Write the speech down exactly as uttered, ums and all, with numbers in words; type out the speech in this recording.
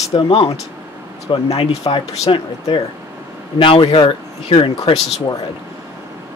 The amount. It's about ninety-five percent right there. And now we are here in Crysis Warhead.